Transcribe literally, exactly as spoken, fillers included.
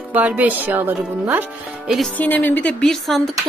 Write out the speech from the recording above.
Barbie eşyaları bunlar. Elif Sinem'in bir de bir sandık.